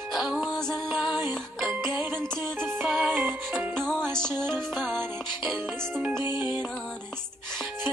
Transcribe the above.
I was a liar, I gave into the fire. I know I should have fought it, at least I'm being honest.